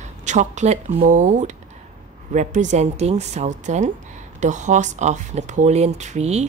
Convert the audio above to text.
Chocolate mold representing Sultan, the horse of Napoleon III.